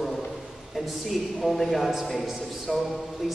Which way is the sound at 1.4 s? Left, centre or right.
Centre.